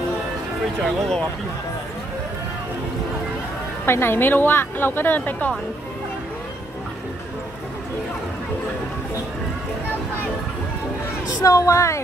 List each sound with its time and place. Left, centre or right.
0.8 s speech: centre
3.8 s speech: left
11.4 s a woman's voice: left